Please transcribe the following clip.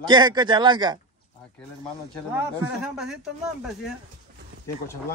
¿Qué es Cocha Blanca? Aquel hermano Chele. No, pero ese hombrecito no, hombre, sí. Sí, Cocha Blanca.